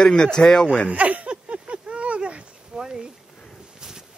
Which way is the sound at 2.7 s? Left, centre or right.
Centre.